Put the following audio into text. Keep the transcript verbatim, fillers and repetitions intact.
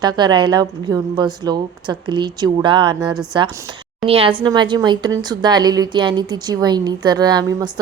करायला घेऊन बसलो, चकली, चिवडा, अनारसा. आणि आज ना माझी मैत्रीणसुद्धा आलेली होती आणि तिची वहिनी. तर आम्ही मस्त.